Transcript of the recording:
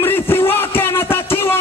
Mrithi wake anatakiwa.